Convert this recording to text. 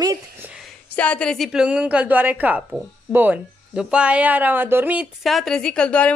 S-a trezit plângând că-l doare capul. Bun. După aia iar am adormit, s-a trezit că-l doare.